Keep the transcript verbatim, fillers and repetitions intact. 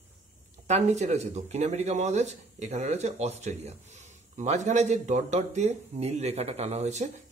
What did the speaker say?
তার নিচে রয়েছে দক্ষিণ আমেরিকা মহাদেশ, এখানে রয়েছে অস্ট্রেলিয়া। মাঝখানে যে ডট ডট দিয়ে নীল রেখাটা টানা হয়েছে।